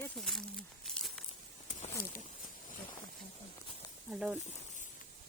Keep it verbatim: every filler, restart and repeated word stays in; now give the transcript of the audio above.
เอาโลด.